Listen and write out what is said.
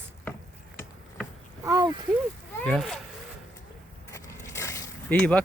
Altın. Ya. İyi bak.